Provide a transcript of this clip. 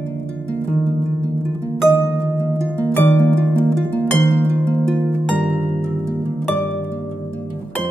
(no speech)